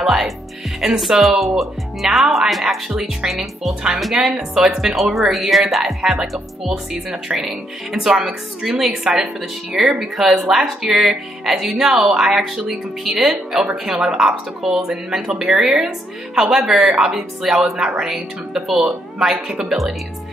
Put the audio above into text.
Life. And so now I'm actually training full time again. So it's been over a year that I've had like a full season of training. And so I'm extremely excited for this year because last year, as you know, I actually competed, I overcame a lot of obstacles and mental barriers. However, obviously I was not running to the full my capabilities.